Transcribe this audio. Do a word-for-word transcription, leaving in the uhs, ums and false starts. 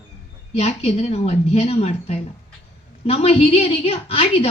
ಯಾಕೆಂದರೆ ನಾವು ಅಧ್ಯಯನ ಮಾಡ್ತಾ ಇಲ್ಲ. ನಮ್ಮ ಹಿರಿಯರಿಗೆ ಆಗಿದೆ.